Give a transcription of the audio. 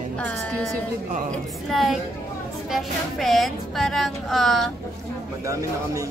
Exclusively. It's like special friends, parang Madami na kami.